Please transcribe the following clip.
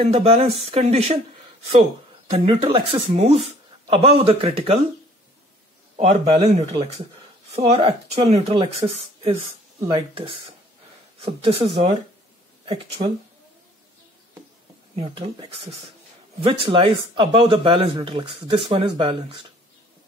In the balanced condition. So the neutral axis moves above the critical or balanced neutral axis. So our actual neutral axis is like this. So this is our actual neutral axis, which lies above the balanced neutral axis. This one is balanced.